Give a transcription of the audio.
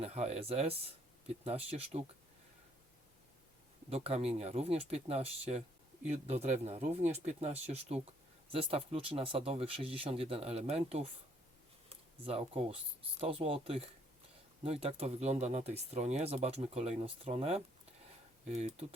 HSS 15 sztuk, do kamienia również 15 i do drewna również 15 sztuk. Zestaw kluczy nasadowych 61 elementów za około 100 zł. No i tak to wygląda na tej stronie. Zobaczmy kolejną stronę. Tutaj.